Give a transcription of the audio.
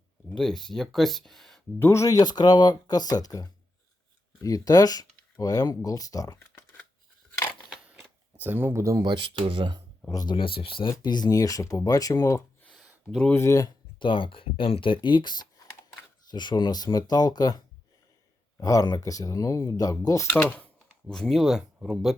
Десь якась дуже яскрава касетка. І теж ОМ Gold Star. Це ми будемо бачити вже, роздивлятися все пізніше. Побачимо, друзі. Так, MTX. Це що у нас, металка? Гарна касета. Ну, да, Gold Star вміли робити.